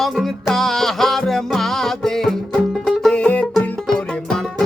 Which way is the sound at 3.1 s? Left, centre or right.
Left.